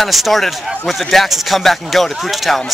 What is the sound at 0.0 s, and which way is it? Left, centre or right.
A man's voice, centre.